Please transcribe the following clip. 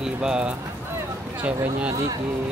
Bah. Ceweknya dikit.